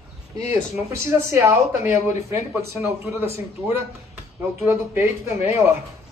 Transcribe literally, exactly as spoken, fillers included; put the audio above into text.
Isso, não precisa ser alta a meia lua de frente, pode ser na altura da cintura, na altura do peito também, ó.